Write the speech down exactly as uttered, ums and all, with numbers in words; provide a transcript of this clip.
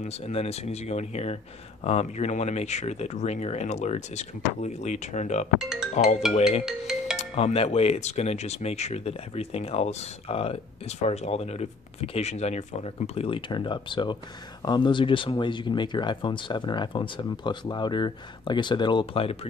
And then as soon as you go in here, um, you're gonna wanna make sure that ringer and alerts is completely turned up all the way. Um, that way it's gonna just make sure that everything else, uh, as far as all the notifications on your phone, are completely turned up. So, um, those are just some ways you can make your iPhone seven or iPhone seven Plus louder. Like I said, that'll apply to pretty